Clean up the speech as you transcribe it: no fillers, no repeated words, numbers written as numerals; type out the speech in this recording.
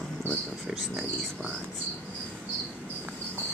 Looking for snuggie spots.